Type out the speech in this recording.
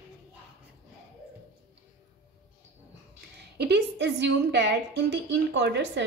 It is assumed that in the encoder